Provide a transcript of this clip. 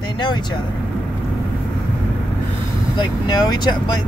They know each other. Like, know each other, but